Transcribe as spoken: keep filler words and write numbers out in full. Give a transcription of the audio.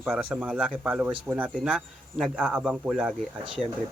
Para sa mga lucky followers po natin na nag-aabang po lagi at syempre.